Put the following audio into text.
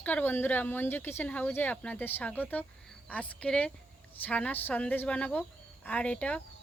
নমস্কার বন্ধুরা, মঞ্জু কিচেন হাউজে আপনাদের স্বাগত। আজকের ছানার সন্দেশ বানাবো, আর এটা